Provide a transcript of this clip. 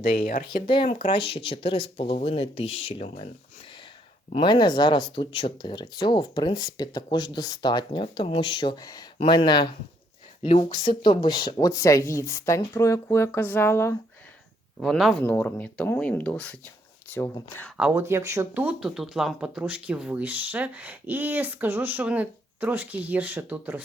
Орхідеям краще 4,5 тисячі люмен. У мене зараз тут 4. Цього, в принципі, також достатньо, тому що в мене люкси, тобто ж оця відстань, про яку я казала, вона в нормі, тому їм досить цього. А от якщо тут, то тут лампа трошки вище, і скажу, що вони трошки гірше тут.